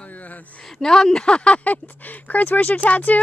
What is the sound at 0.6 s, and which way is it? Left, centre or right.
Speech, centre.